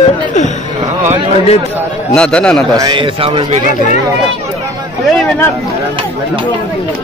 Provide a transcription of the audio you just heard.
نہ، نہ، نہ، بس۔ یہ سامنے بیٹھا۔